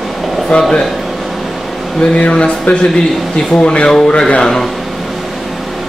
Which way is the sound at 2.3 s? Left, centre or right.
Left.